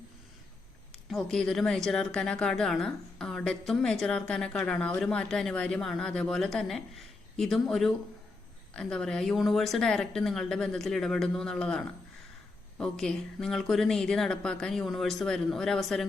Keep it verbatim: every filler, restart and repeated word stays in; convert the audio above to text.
Okay, ഇതൊരു major arcana കാർഡാണ്. ഡെത്തും major arcana കാർഡാണ്. ആ ഒരു മാറ്റം അനിവാര്യമാണ്. അതേപോലെ തന്നെ ഇതും ഒരു എന്താ പറയുക, യൂണിവേഴ്സ് ഡയറക്റ്റ് നിങ്ങളുടെ ബന്ധത്തിൽ ഇടപെടുന്നു എന്നുള്ളതാണ്. ഓക്കെ, നിങ്ങൾക്കൊരു നീതി നടപ്പാക്കാൻ യൂണിവേഴ്സ് വരുന്നു, ഒരവസരം.